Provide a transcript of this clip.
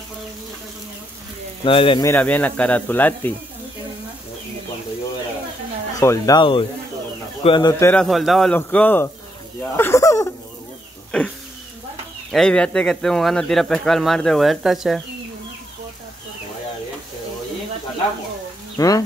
No le mira bien la cara a Tulati. Cuando yo era soldado. Cuando usted era soldado a los codos. Ya. Ey, fíjate que tengo ganas de ir a pescar al mar de vuelta, che. Que vaya bien, pero hoy ganamos. ¿Mm?